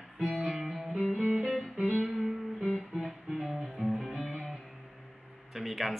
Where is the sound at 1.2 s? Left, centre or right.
Right.